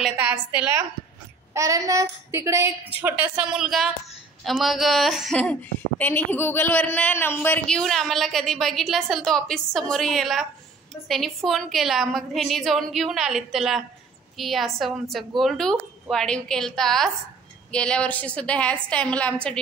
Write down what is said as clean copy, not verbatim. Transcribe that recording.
तर आज त्याला, कारण तिकडे एक छोटासा मुलगा, मग त्यांनी गुगलवरनं नंबर घेऊन आम्हाला कधी बघितलं असेल तो ऑफिस समोर यायला, त्यांनी फोन केला. मग त्यांनी जाऊन घेऊन आलेत त्याला की असं आमचं गोल्डू वाढीव केलं तर आज. गेल्या वर्षीसुद्धा ह्याच टायमाला आमचं.